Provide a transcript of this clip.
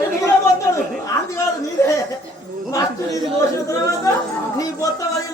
నీదే పోతాడు, అంది కాదు నీదే. ఫస్ట్ నీది కోసిన తర్వాత నీ బొత్త.